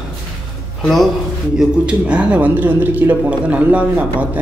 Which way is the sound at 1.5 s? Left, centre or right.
Centre.